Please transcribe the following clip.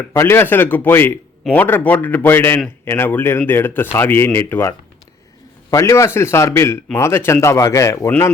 பள்ளிவாசலுக்கு போய் மோட்டர் போட்டுட்டு போயிடேன் என உள்ளிருந்து எடுத்த சாவியை நீட்டுவார். பள்ளிவாசல் சார்பில் மாத சந்தாவாக 1ஆம்.